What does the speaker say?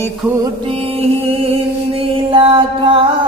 খুঁটিহীন নীলাকাশ।